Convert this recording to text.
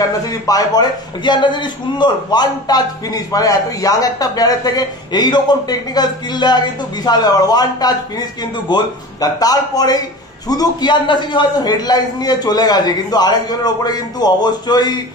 Nasiri পায়ে পড়ে। Kiyan Nasiri সুন্দর one touch finish, মানে এত ইয়াং একটা প্লেয়ারের থেকে এইরকম টেকনিক্যাল স্কিল দেওয়া কিন্তু বিশাল ব্যাপার। One touch finish কিন্তু গোল। আর তারপরেই শুধু কিয়ান নাসিরি হয়তো হেডলাইন্স নিয়ে চলে গেছে, কিন্তু আরেকজনের ওপরে কিন্তু অবশ্যই